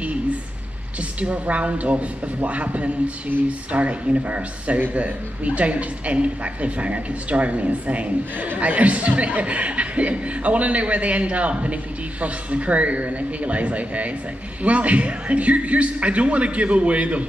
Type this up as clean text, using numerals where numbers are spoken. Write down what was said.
Please just do a round off of what happened to Stargate Universe so that we don't just end with that cliffhanger, because it's driving me insane. I want to know where they end up and if he defrosts the crew and if Eli's okay. So. Well, here's, I don't want to give away the